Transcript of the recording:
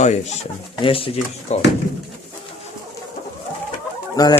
Jeszcze 10 kolan. No ale.